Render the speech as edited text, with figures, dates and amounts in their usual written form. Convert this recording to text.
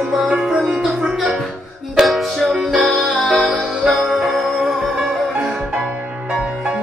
My friend, don't forget that you're not alone.